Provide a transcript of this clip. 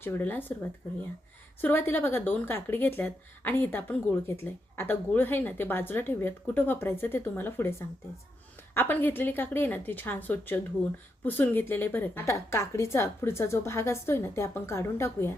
व्हिडिओला सुरुवात करूया. सुरुवातीला बघा, दोन काकडी घेतल्यात आणि इथं आपण गूळ घेतलंय. आता गूळ आहे ना ते बाजूला ठेवूयात, कुठं वापरायचं ते तुम्हाला पुढे सांगतेच. आपण घेतलेली काकडी आहे ना ती छान स्वच्छ धुवून पुसून घेतलेले बरं का. आता काकडीचा पुढचा जो भाग असतोय ना ते आपण काढून टाकूया.